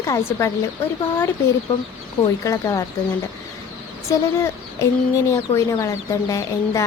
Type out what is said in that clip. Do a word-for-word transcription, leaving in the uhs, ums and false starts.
കാഴ്ചപ്പാടിൽ ഒരുപാട് പേരിപ്പം കോഴികളൊക്കെ വളർത്തുന്നുണ്ട്. ചിലർ എങ്ങനെയാണ് കോഴീനെ വളർത്തേണ്ടത്, എന്താണ്.